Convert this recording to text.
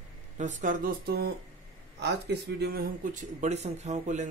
नमस्कार दोस्तों, आज के इस वीडियो में हम कुछ बड़ी संख्याओं को लेंगे।